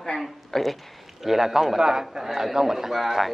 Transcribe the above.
Ê, vậy là con bịch rồi. Con bịch rồi.